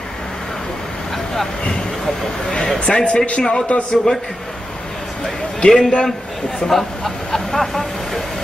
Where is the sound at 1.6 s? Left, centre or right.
Left.